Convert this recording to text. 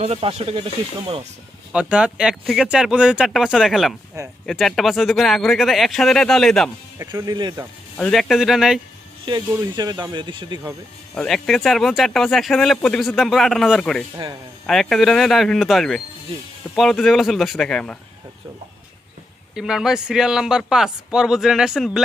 500 টাকা, এটা শেষ নম্বর বাচ্চা। অর্থাৎ 1 থেকে 4 পর্যন্ত চারটা বাচ্চা দেখালাম। হ্যাঁ। এই চারটা বাচ্চা যদি কোনো আগ্রহী কাছে একসাথে নেয় তাহলে এই দাম। 100 নিলে দাম। আর যদি একটা দুটা নেয়? সে গরু হিসেবে দাম এদিক সেদিক হবে। আর 1 থেকে 4 পর্যন্ত চারটা বাচ্চা একসাথে নিলে প্রতি পিসের দাম পুরো 58,000 করে। হ্যাঁ। আর একটা দুটা নিলে দাম ভিন্নতা আসবে। জি। তো পরবর্তী যেগুলো ছিল দর্শক দেখাই আমরা। হ্যাঁ, চলো। ইমরান ভাই, সিরিয়াল নাম্বার 5, পর্বত জেনে আসছেন।